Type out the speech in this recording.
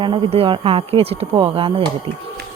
ഇത് ആക്കി വെച്ചിട്ട് പോകാമെന്ന് കരുതി.